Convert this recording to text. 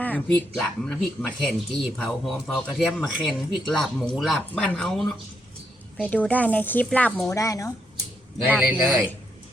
น้ำพริกลาบ น้ำพริกมะแขว่น จี้เผาหอม เผากระเทียมมะแขว่น น้ำพริกลาบหมูลาบบ้านเฮาเนาะ ไปดูได้ในคลิปลาบหมูได้เนาะ ได้เลย เลย